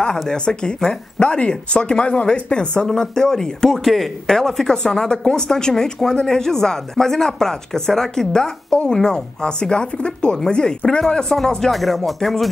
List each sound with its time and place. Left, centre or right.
0.3 s speech: centre
3.8 s music: centre
4.3 s speech: centre
11.7 s music: centre